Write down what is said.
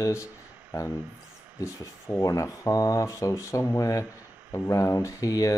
and this was 4.5, so somewhere around here.